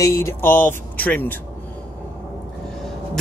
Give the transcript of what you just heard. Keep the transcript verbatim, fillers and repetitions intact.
Need of trimmed.